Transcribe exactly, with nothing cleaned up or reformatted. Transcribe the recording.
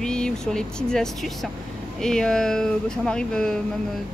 Ou sur les petites astuces. Et euh, bah, ça m'arrive euh, même.